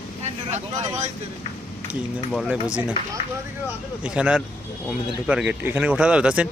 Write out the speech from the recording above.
কি না বলে বুঝি না। এখানে আর ওমিতে ঢোকার গেট, এখানে ওঠা যাবে তাসিন?